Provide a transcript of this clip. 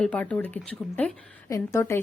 పాటు ఉడికించుకుంటే ఎంతో.